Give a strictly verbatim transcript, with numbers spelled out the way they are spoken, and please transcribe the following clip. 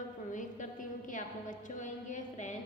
उम्मीद करती हूँ कि आप लोग अच्छे होंगे। फ्रेंड्स।